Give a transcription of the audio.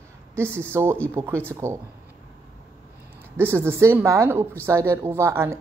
This is so hypocritical. This is the same man who presided over an